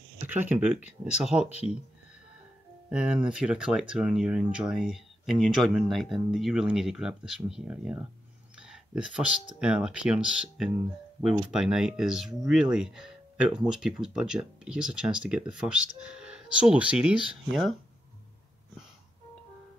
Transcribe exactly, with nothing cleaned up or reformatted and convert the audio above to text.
A cracking book. It's a hot key, and if you're a collector and you enjoy and you enjoy Moon Knight, then you really need to grab this one here. Yeah, the first um, appearance in Werewolf by Night is really out of most people's budget. But here's a chance to get the first solo series. Yeah.